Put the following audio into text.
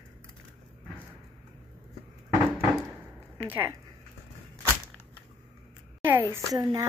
Okay. Okay, so now.